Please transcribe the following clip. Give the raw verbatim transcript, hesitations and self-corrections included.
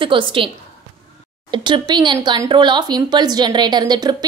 Question, tripping and control of impulse generator. இந்த tripping.